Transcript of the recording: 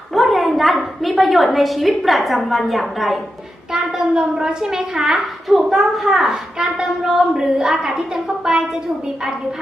ว่าแรงดันมีประโยชน์ในชีวิตประจำวันอย่างไร การเติมลมรถใช่ไหมคะ ถูกต้องค่ะ การเติมลมหรืออากาศที่เติมเข้าไปจะถูกบีบอัดอยู่ภ